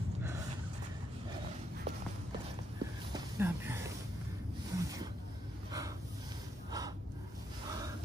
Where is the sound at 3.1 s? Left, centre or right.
Centre.